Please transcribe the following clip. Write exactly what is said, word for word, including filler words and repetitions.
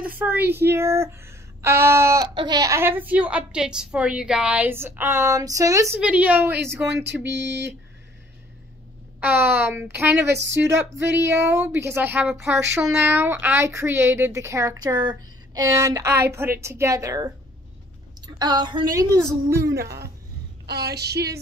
The Furry here. Uh, okay, I have a few updates for you guys. Um, so this video is going to be, um, kind of a suit-up video because I have a partial now. I created the character and I put it together. Uh, her name is Luna. Uh, she is